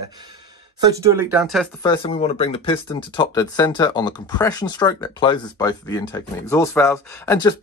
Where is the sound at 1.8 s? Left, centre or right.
Centre.